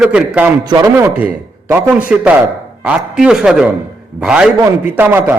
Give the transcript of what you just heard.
লোকের কাম চরমে ওঠে, তখন সে তার আত্মীয় স্বজন, ভাই বোন, পিতামাতা।